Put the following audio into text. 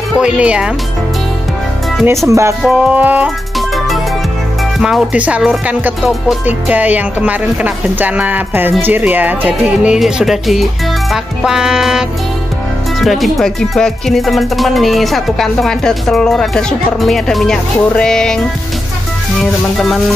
Ini ya. Ini sembako mau disalurkan ke Topo 3 yang kemarin kena bencana banjir ya. Jadi ini sudah dipak-pak, sudah dibagi-bagi nih teman-teman nih. Satu kantong ada telur, ada supermie, ada minyak goreng. Nih teman-teman.